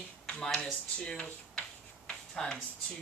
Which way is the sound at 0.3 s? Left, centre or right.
Centre.